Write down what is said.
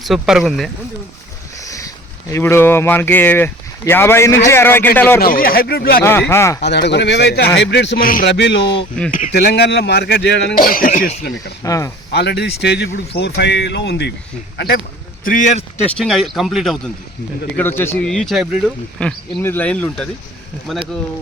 సూపర్గా ఉంది. ఇప్పుడు మనకి 50 నుంచి 60 క్వింటాల వరకు. ఇది హైబ్రిడ్ బ్లాక్ ఇది. మనం ఏవైతే హైబ్రిడ్స్ మనం రబీలో తెలంగాణలో మార్కెట్ చేయడానికి మనం టెస్ట్ చేస్తున్నాం ఇక్కడ. ఆల్రెడీ స్టేజ్ ఇప్పుడు 4-5 లో ఉంది ఇవి. అంటే 3 years testing complete అవుతుంది. ఇక్కడ వచ్చేసి ఈచ్ హైబ్రిడ్ 8 లైన్లు ఉంటుంది మనకు.